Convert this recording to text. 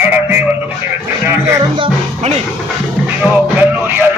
நடந்தே வந்து கொண்டிருக்கிறார்கள். மணி. இதோ கல்லூரி.